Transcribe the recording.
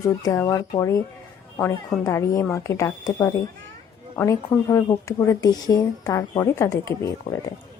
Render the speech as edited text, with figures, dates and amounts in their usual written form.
দেওয়ার পরে অনেকক্ষণ দাঁড়িয়ে মাকে ডাকতে পারে, অনেকক্ষণভাবে ভক্তি করে দেখে তারপরে তাদেরকে বের করে দেয়।